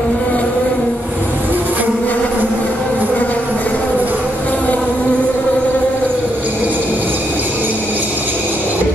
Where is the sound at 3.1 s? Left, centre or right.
Left.